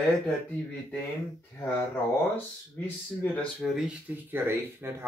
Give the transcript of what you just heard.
Der Dividend heraus wissen wir, dass wir richtig gerechnet haben.